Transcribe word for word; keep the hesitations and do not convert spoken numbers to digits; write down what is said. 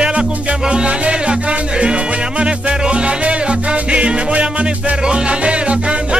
A la cumbia con la negra Cande, pero voy a amanecer con la negra Cande, y me voy a amanecer con la negra Cande.